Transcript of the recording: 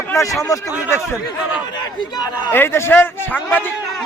আপনার সমস্ত কিছু দেখছেন। এই দেশের সাংবাদিক।